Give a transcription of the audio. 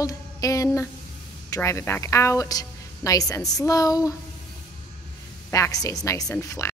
In, drive it back out, nice and slow. Back stays nice and flat.